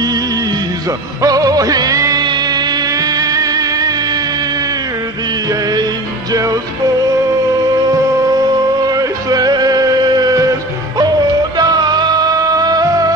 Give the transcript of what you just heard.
Oh, hear the angels' voices. Oh,